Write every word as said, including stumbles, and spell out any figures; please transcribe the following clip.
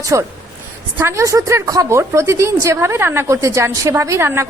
বছর। স্থানীয় সূত্রের খবর, প্রতিদিন যেভাবে রান্না করতে যান সেভাবেই রান্না।